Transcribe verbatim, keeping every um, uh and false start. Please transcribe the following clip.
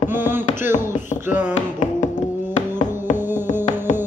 Momče u Stamburu.